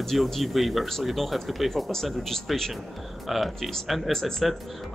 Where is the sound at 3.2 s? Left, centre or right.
Centre.